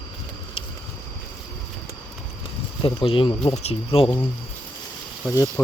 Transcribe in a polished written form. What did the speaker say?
Tej pob zeb mas loj tsis loj, pob zeb.